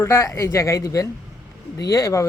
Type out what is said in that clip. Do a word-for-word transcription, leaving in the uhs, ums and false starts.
এই জায়গায় দিবেন, দিয়ে এভাবে।